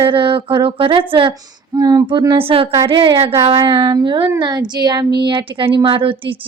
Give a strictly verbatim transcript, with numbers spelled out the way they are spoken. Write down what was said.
तर खरोखरच पूर्ण सहकार्य या गावा मिळून जी आम्ही या ठिकाणी मारुतीची.